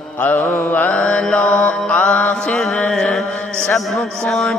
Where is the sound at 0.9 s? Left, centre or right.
Left.